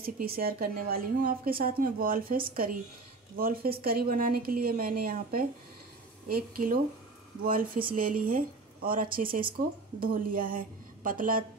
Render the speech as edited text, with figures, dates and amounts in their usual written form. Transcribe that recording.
Recipe share करने वाली हूँ आपके साथ में boil fish curry. Boil fish curry बनाने के लिए मैंने यहाँ पे 1 kilo boil fish ले ली है और अच्छे से इसको धो लिया है। पतला।